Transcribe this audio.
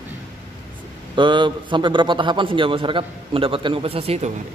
Sampai berapa tahapan sehingga masyarakat mendapatkan kompensasi itu?